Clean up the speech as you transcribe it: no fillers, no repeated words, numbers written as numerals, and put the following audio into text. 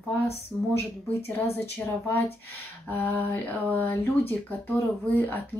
Вас может быть разочаровать люди, которые вы от